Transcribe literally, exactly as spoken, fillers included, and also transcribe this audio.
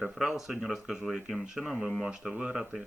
Реферал. Сьогодні розкажу, яким чином ви можете виграти.